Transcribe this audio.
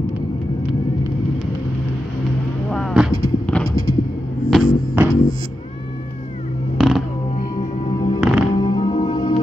Wow.